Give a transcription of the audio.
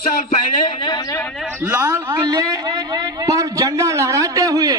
साल पहले लाल किले पर झंडा लहराते हुए।